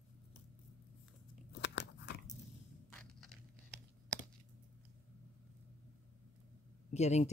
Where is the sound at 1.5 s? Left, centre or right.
Left.